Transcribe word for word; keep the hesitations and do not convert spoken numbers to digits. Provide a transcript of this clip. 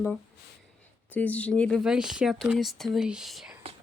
Bo to jest, że niby wejście, a tu jest wyjście.